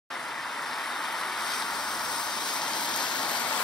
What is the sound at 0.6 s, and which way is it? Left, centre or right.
Vehicle, centre.